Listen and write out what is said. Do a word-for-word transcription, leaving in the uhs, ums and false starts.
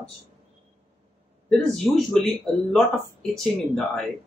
There is usually a lot of itching in the eye.